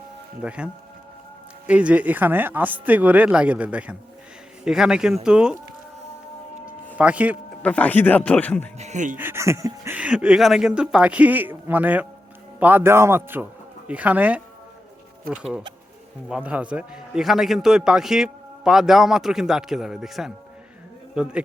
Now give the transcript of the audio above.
দেখেন এই যে এখানে আস্তে করে লাগিয়ে দেয়, দেখেন এখানে কিন্তু পাখি পাখি দেওয়ার দরকার নেই, এখানে কিন্তু পাখি মানে পা দেওয়া মাত্র এখানে ওহো, বাধা আছে, এখানে কিন্তু ওই পাখি পা দেওয়া মাত্র কিন্তু আটকে যাবে, দেখছেন তো।